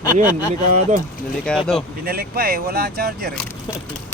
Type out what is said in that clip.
Ayun, delikado. Delikado. Binalik pa eh, wala ang charger eh.